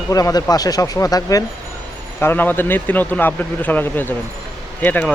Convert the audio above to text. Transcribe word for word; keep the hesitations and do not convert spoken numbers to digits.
করে আমাদের পাশে সবসময় থাকবেন, কারণ আমাদের নিত্য নতুন আপডেট ভিডিও সবাইকে পেয়ে যাবেন। এটা।